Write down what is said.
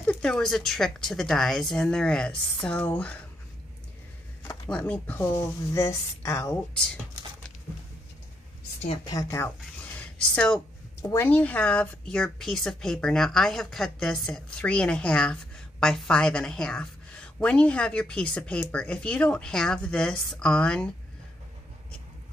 That there was a trick to the dies, and there is. So let me pull this out, stamp pack out. So when you have your piece of paper, now I have cut this at 3.5 by 5.5. When you have your piece of paper, if you don't have this on